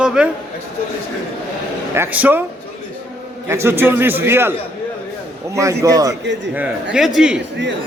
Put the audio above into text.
হবে? 140 রিয়াল। ও মাই গড, হ্যাঁ, কেজি।